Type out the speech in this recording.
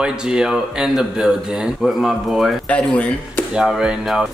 Boy Gio in the building with my boy Edwin. Y'all already know.